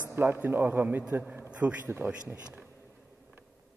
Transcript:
Bleibt in eurer Mitte, fürchtet euch nicht.